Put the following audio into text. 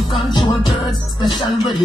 Control birds, special ready.